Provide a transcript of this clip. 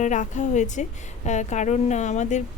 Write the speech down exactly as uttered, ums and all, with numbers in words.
রাখা হয়েছে, কারণ আমাদের।